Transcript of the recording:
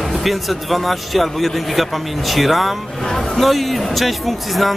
512 albo 1 GB pamięci RAM, no i część funkcji znanych.